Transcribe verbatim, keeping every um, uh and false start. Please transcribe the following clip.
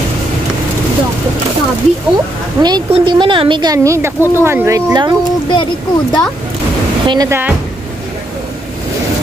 Dako, sabi, oh. Ngayon, kung di manami gani, dako two hundred lang. Oh, very good, ah. Okay na, Dad?